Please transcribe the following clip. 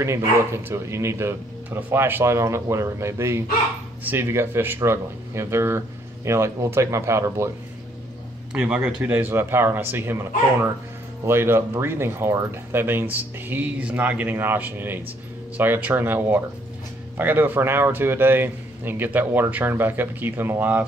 You need to look into it. You need to put a flashlight on it, whatever it may be. See if you got fish struggling. If they're, you know, like we'll take my powder blue. If I go 2 days without power and I see him in a corner laid up breathing hard, that means he's not getting the oxygen he needs. So I got to churn that water. If I got to do it for an hour or two a day and get that water churned back up to keep him alive.